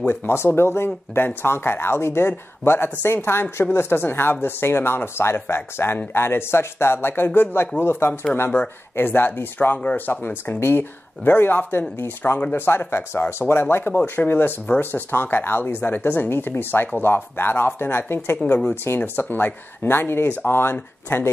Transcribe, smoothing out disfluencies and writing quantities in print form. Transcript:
With muscle building than Tongkat Ali did, but at the same time, Tribulus doesn't have the same amount of side effects, and it's such that like a good like rule of thumb to remember is that the stronger supplements can be, very often the stronger their side effects are. So what I like about Tribulus versus Tongkat Ali is that it doesn't need to be cycled off that often. I think taking a routine of something like 90 days on, 10 days